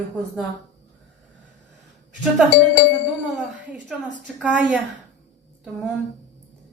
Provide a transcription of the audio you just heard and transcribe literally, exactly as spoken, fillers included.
Його зна, що та гнида задумала і що нас чекає. Тому.